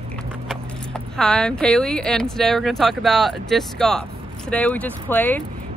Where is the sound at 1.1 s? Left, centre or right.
Centre.